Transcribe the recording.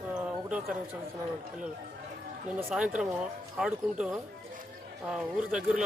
ఒకటో తరగతి చదువుతున్నటువంటి పిల్లలు నిన్న సాయంత్రము ఆడుకుంటూ ఊరు దగ్గరలో.